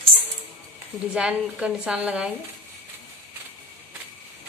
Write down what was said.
Design का निशान लगाएंगे।